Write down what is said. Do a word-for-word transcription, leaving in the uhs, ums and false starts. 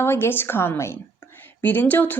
Sınava geç kalmayın. Birinci.